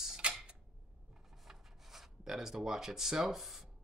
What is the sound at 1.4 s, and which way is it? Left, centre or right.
Speech, centre.